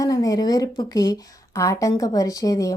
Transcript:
నెరవేర్పుకి ఆటంకపరిచేది.